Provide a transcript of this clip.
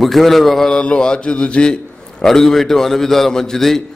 ముఖ్యమైన వ్యవహారాల్లో ఆచితూచి అడుగు వేయటం అన్ని విధాలా మంచిది.